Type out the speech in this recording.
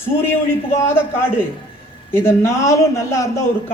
சூரிய ஒளி புகாத காடு. இது நாளும் நல்லா இருந்தால் ஒரு.